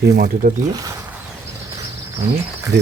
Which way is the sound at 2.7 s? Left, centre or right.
Right.